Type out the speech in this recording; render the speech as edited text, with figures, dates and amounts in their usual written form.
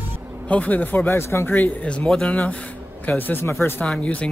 Hopefully the 4 bags of concrete is more than enough, because this is my first time using